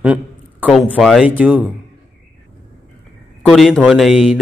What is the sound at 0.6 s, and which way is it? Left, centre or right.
A man's voice, centre.